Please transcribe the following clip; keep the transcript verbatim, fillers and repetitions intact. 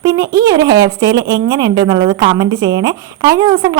പിന്നെ ഈ ഒരു ഹെയർ സ്റ്റൈൽ എങ്ങനെയുണ്ട് എന്നുള്ളത് കമൻറ്റ് ചെയ്യണേ. കഴിഞ്ഞ ദിവസം.